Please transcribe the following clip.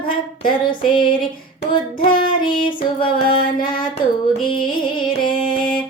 ಭಕ್ತರು ಸೇರಿ ಉದ್ಧರಿಸುವವನ ತೂಗೀರೆ.